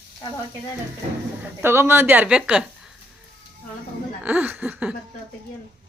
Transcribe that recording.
ತಗೊಂಬಂದಿ ಅರ್ಬೇಕ. ಮತ್ತೆ ತೆಗಿಯಲ್ಲ.